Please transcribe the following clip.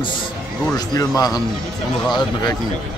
Gutes Spiel machen, unsere alten Recken.